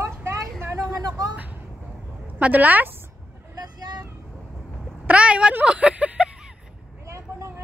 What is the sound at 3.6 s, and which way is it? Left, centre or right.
Vehicle, right.